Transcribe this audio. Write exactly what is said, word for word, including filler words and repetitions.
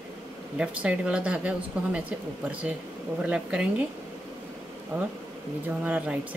Left side वाला धागा है उसको हम ऐसे ऊपर से ओवरलैप करेंगे और ये जो हमारा राइट साइड।